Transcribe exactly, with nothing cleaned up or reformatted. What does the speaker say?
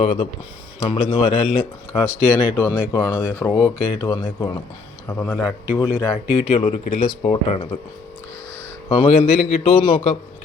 സ്വാഗതം. നമ്മളിന്ന് വരാലിന് കാസ്റ്റ് ചെയ്യാനായിട്ട് വന്നേക്കുവാണ്. അതേ ഫ്രോ ഒക്കെ ആയിട്ട് വന്നേക്കുവാണ്. അപ്പോൾ നല്ല അടിപൊളി ഒരു ആക്ടിവിറ്റി ഉള്ള ഒരു കിടില സ്പോട്ടാണിത്. അപ്പോൾ നമുക്ക് എന്തെങ്കിലും കിട്ടുമോ എന്ന് നോക്കാം.